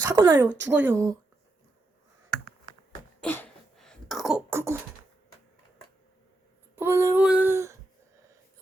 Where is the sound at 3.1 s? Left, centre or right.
Centre.